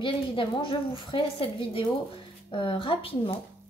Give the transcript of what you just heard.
Bien évidemment, je vous ferai cette vidéo rapidement.